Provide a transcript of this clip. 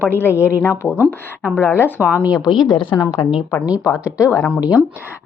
படியில் ஏறினா போதும், நம்மளால் சுவாமியை போய் தரிசனம் பண்ணி பார்த்துட்டு வர முடியும்.